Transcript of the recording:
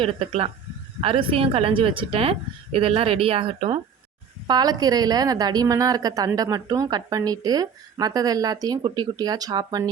எடுத்துக்கலாம். அரிசியும் களைஞ்சி வச்சுட்டேன். இதெல்லாம் ரெடி ஆகட்டும். பாலக்கீரையில் அந்த தடிமனாக இருக்க தண்டை மட்டும் கட் பண்ணிவிட்டு மற்றது எல்லாத்தையும் குட்டி குட்டியாக சாப் பண்ணி.